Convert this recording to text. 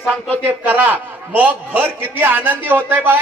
सांगतो ते करा, मग घर किती आनंदी होतंय बघा.